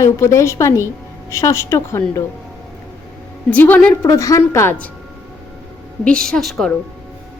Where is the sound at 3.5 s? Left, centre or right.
Left.